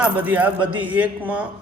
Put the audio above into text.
આ બધી એકમાં.